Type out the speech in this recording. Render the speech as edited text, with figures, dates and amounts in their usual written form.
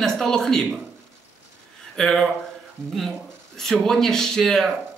Не стало хліба. Сьогодні ще.